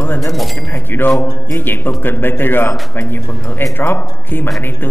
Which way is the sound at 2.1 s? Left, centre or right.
Left.